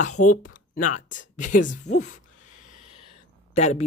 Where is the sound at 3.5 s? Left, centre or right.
Left.